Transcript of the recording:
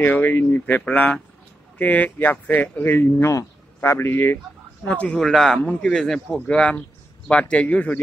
Yo reyini pèp la, ke y ap fè reyinyon. Pa bliye, nou toujou la. Moun ki bezwen pwogram batey yo jodi.